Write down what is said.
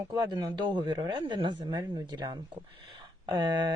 Укладено договір оренди на земельну ділянку.